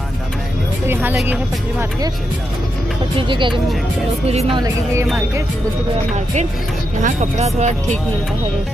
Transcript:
तो यहाँ लगी है पटरी मार्केट, पटरी जो कह रही हूँ त्रिलोकपुरी में लगी है ये मार्केट, बुद्धपुरा मार्केट। यहाँ कपड़ा थोड़ा ठीक मिलता है।